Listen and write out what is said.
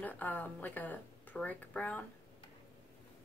Like a brick brown.